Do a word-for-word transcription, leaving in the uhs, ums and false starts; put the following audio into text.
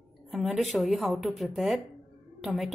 I'm going to show you how to prepare tomato.